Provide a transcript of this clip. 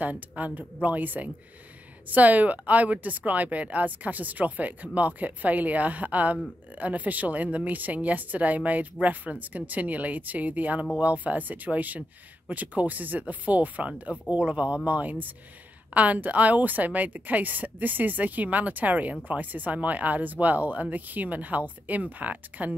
And rising. So I would describe it as catastrophic market failure. An official in the meeting yesterday made reference continually to the animal welfare situation, which of course is at the forefront of all of our minds. And I also made the case this is a humanitarian crisis, I might add as well, and the human health impact can